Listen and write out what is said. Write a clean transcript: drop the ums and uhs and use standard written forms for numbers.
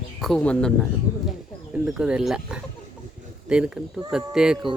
ఎక్కువ మంది ఉన్నారు. ఎందుకో తెల్ల, దీనికంటూ ప్రత్యేకంగా.